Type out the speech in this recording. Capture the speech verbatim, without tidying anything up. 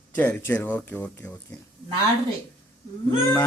சரி சரி, okay okay okay. நாடுறே.